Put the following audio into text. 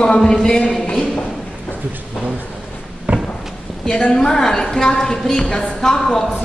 Vam pripremili jedan mali, kratki prikaz kako